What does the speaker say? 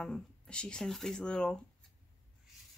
She sends these little